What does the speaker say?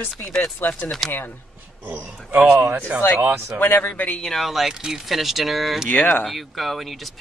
Crispy bits left in the pan. Oh, that sounds awesome. When everybody, you know, like you finish dinner, you go and you just